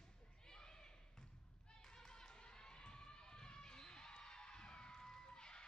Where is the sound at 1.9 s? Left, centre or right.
Left.